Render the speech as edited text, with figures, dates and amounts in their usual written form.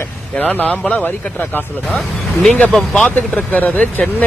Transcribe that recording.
ஏன்னா நாமளாம் வரி கட்டுற காசுல தான். நீங்க இப்ப பாத்துக்கிட்டு இருக்கிறது சென்னை.